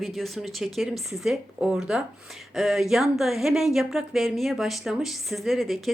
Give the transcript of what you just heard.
Videosunu çekerim size orada. Yanda hemen yaprak vermeye başlamış. Sizlere de.